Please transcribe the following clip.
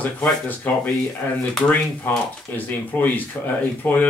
The collector's copy, and the green part is the employer's